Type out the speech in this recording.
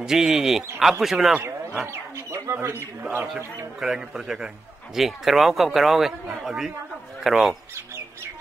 जी जी जी, आपको शुभ नाम? हाँ, अभी आपसे कराएंगे, परिचय कराएंगे। जी करवाओ, कब करवाओगे? अभी करवाओ।